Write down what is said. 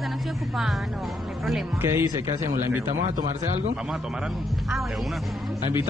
No estoy ocupada, no, no hay problema. ¿Qué dice? ¿Qué hacemos? ¿La invitamos a tomarse algo? Vamos a tomar algo. Ah, bueno. De una. La invitamos.